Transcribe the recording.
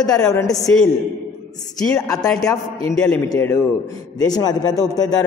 ఎవరంటే SAIL, Steel Authority of India Limited. దేశంలో అతిపెద్ద ఉత్పత్తిదారు.